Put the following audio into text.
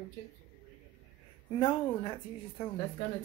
No, not you just told me. That's gonna.